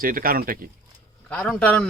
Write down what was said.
এটার কারণটা কি? কারণ টারণ।